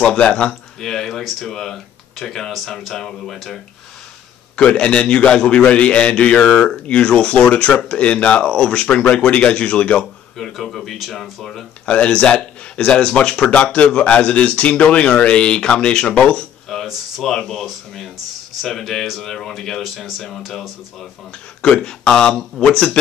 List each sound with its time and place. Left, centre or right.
0.0 s a man's voice: left
0.7 s speech: centre
4.6 s a man's voice: left
10.3 s speech: centre
11.8 s a man's voice: left
16.7 s a sound: centre
17.2 s speech: centre
21.6 s speech: centre